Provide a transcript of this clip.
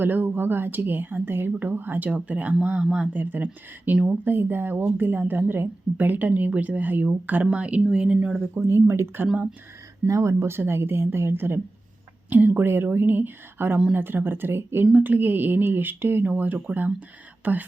ಹೋಗೋ ಆಚೆಗೆ ಅಂತ ಹೇಳ್ಬಿಟ್ಟು ಆಚೆ ಹೋಗ್ತಾರೆ. ಅಮ್ಮ ಅಮ್ಮ ಅಂತ ಇರ್ತಾರೆ. ನೀನು ಹೋಗ್ದಿಲ್ಲ ಅಂತ ಅಂದರೆ ಬೆಲ್ಟ ನಿನಗೆ ಬೀಳ್ತವೆ. ಅಯ್ಯೋ ಕರ್ಮ, ಇನ್ನೂ ಏನೇನು ನೋಡಬೇಕು, ನೀನು ಮಾಡಿದ ಕರ್ಮ ನಾವು ಅನುಭವಿಸೋದಾಗಿದೆ ಅಂತ ಹೇಳ್ತಾರೆ. ಇನ್ನೊಂದು ಕಡೆ ರೋಹಿಣಿ ಅವ್ರ ಅಮ್ಮನ ಹತ್ರ ಬರ್ತಾರೆ. ಹೆಣ್ಮಕ್ಳಿಗೆ ಏನೇ ಎಷ್ಟೇ ನೋವಾದರೂ ಕೂಡ.